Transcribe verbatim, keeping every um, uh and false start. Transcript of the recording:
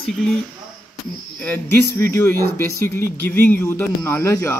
Basically, uh, this video is basically giving you the knowledge.